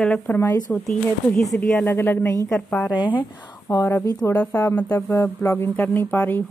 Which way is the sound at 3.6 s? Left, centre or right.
Left.